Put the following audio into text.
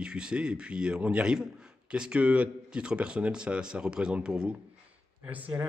IFUC, et puis on y arrive. Qu'est-ce que, à titre personnel, ça représente pour vous? C'est à la